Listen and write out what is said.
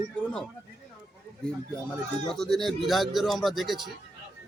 পুরনো, মানে বিগত দিনের বিধায়কদেরও আমরা দেখেছি।